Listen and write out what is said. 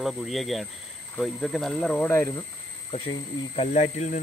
കുഴിയൊക്കെയാണ്. അപ്പോൾ ഇതൊക്കെ നല്ല റോഡായിരുന്നു. പക്ഷേ ഈ കല്ലാറ്റിൽ നിന്ന്.